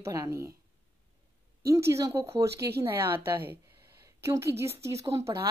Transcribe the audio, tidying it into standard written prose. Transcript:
पढ़ानी है। इन चीज़ों को खोज के ही नया आता है, क्योंकि जिस चीज़ को हम पढ़ा